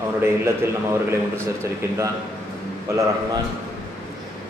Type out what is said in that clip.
அவனுடைய இல்லத்தில் நம் அவர்களை ஒன்று சேர்த்திருக்கின்றான். வல்ல ரஹ்மான்.